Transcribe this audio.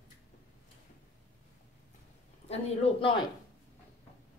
อันนี้ลูกน้อย